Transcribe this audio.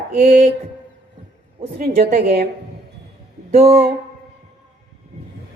ಏಕ್, ಉಸಿರಿನ ಜೊತೆಗೆ ದೋ.